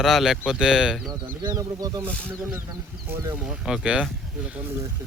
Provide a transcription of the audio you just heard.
లేకపోతే? నా దండిగా అయినప్పుడు పోతాం, నా కొన్ని కొన్ని కనిపించి పోలేము. ఓకే. ఇక్కడ పనులు వేస్ట్.